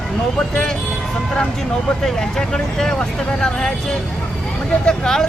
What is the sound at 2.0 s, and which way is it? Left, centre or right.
Speech, centre.